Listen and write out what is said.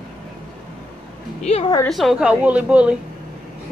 You ever heard a song called Wooly Bully?